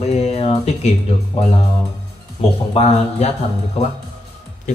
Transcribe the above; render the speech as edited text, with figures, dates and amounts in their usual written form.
Mới tiết kiệm được gọi là 1/3 giá thành cho các bác. Chứ.